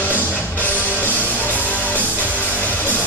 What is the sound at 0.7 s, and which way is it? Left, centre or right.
Music, right.